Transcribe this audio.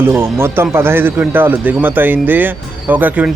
మొత్తం 15 క్వింటాలు దిగుమతి అయింది. ఒక క్వింటాల్.